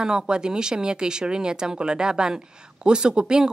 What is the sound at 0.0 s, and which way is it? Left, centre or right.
Speech, right.